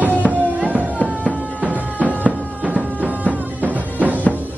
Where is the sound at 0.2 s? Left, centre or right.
Centre.